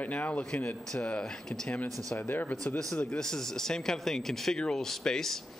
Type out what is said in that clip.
Right now, looking at contaminants inside there, but so this is the same kind of thing in configurable space.